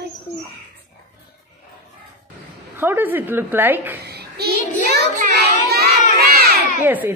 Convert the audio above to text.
How does it look like? It looks like a crab. Yes, it